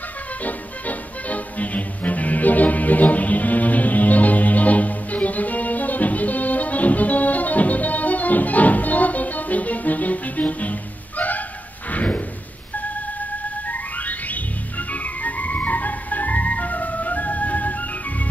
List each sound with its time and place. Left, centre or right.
0.4 s music: left
11.9 s a sound: left
13.7 s music: left